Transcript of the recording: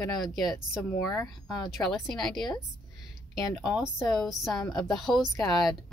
Gonna get some more trellising ideas and also some of the Hosegod.